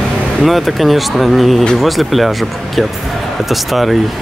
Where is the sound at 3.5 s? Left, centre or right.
Centre.